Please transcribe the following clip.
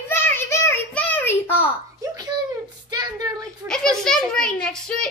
Very, very, very hot. You can't even stand there like for 20 seconds. If you stand right next to it,